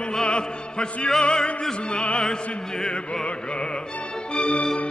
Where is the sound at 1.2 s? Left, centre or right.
Left.